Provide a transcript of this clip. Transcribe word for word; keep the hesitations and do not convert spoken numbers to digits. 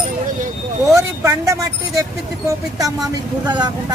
కోరి బండ మట్టి తెప్పించి పోపిస్తామ్మా మీకు బురద కాకుండా.